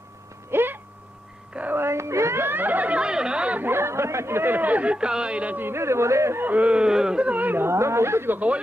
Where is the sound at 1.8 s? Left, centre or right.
Right.